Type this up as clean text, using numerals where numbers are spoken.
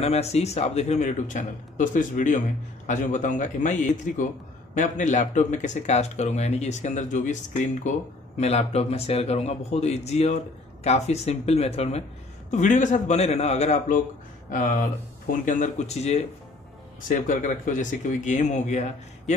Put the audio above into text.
मैं आशीष, आप देख रहे हो मेरे यूट्यूब चैनल। दोस्तों, इस वीडियो में आज मैं बताऊंगा Mi A3 को मैं अपने लैपटॉप में कैसे कास्ट करूंगा, यानी कि इसके अंदर जो भी स्क्रीन को मैं लैपटॉप में शेयर करूंगा बहुत ईजी और काफ़ी सिंपल मेथड में। तो वीडियो के साथ बने रहना। अगर आप लोग फ़ोन के अंदर कुछ चीज़ें सेव करके रखे हो, जैसे कोई गेम हो गया या